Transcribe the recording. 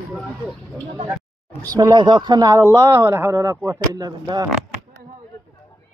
بسم الله توكلنا على الله ولا حول ولا قوة إلا بالله.